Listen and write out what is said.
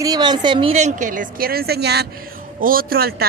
Suscríbanse, miren que les quiero enseñar otro altar.